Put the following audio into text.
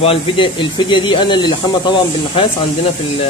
طبعا الفدية دي أنا اللي لحمها طبعا بالنحاس عندنا في.